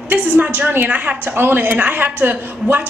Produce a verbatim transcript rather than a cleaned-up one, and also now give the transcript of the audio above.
This is my journey and I have to own it, and I have to watch.